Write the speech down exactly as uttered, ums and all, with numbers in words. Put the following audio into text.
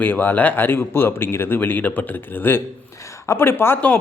அறிவிப்பு அப்படிங்கிறது வெளியிடப்பட்டிருக்கிறது. அப்படி பார்த்தோம்.